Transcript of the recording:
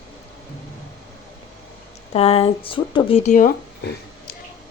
তা ছোট্ট ভিডিও।